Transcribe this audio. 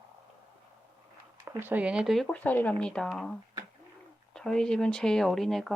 벌써 얘네도 7살이랍니다. 저희 집은 제일 어린애가